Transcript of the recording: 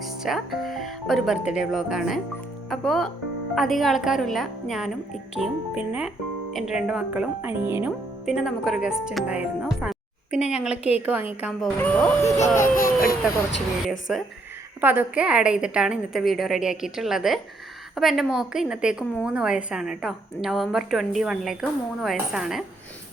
ഒരു ബർത്ത്ഡേ വ്ളോഗാണ്. അപ്പോൾ അധികം ആൾക്കാരില്ല, ഞാനും ഇക്കയും പിന്നെ എന്റെ രണ്ട് മക്കളും അനിയനും പിന്നെ നമുക്കൊരു ഗസ്റ്റ് ഉണ്ടായിരുന്നു. പിന്നെ ഞങ്ങൾ കേക്ക് വാങ്ങിക്കാൻ പോകുമ്പോൾ എടുത്ത കുറച്ച് വീഡിയോസ്, അപ്പോൾ അതൊക്കെ ആഡ് ചെയ്തിട്ടാണ് ഇന്നത്തെ വീഡിയോ റെഡിയാക്കിയിട്ടുള്ളത്. അപ്പോൾ എന്റെ മോക്ക് ഇന്നത്തേക്ക് 3 വയസ്സാണ് കേട്ടോ. നവംബർ 21-ലേക്ക് 3 വയസ്സാണ്.